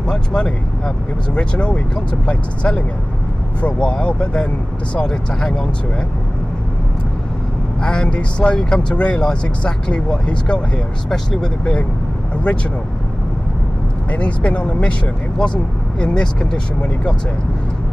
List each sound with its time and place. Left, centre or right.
0.1 s speech: centre
7.8 s speech: centre
14.1 s speech: centre